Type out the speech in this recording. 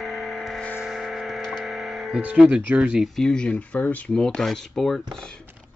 Let's do the Jersey Fusion first, multi-sport.